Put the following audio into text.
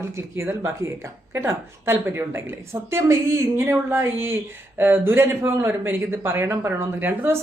Click ചെയ്താൽ ബാക്കി കേൾക്കാം കേട്ടോ, താല്പര്യം ഉണ്ടെങ്കിൽ. സത്യം ഈ ഇങ്ങനെയുള്ള ഈ ദുരനുഭവങ്ങൾ വരുമ്പോൾ എനിക്കിത് പറയണമെന്ന് 2 ദിവസം.